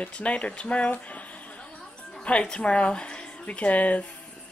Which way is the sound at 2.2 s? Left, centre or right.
Left.